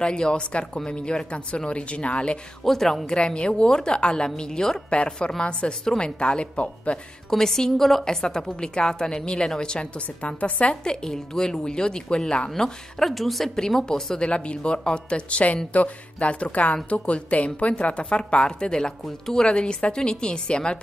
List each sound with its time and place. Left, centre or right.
0.0 s speech: left
2.6 s a woman's voice: centre
3.2 s a woman's voice: left
4.8 s speech: left
7.2 s a woman's voice: centre
9.9 s a woman's voice: left
10.8 s a woman's voice: centre
13.1 s a woman's voice: centre
13.6 s a woman's voice: centre
19.5 s speech: left